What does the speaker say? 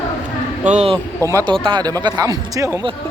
เออ ผมว่าโตต้าเดี๋ยวมันก็ทำ เชื่อผมว่า